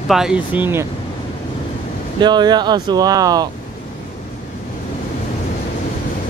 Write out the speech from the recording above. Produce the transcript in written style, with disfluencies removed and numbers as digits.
111年6月25号。